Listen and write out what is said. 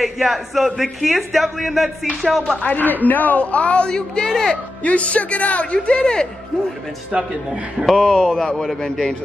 Yeah, so the key is definitely in that seashell, but I didn't know. Oh, you did it! You shook it out, you did it! I would have been stuck in there. Oh, that would have been dangerous.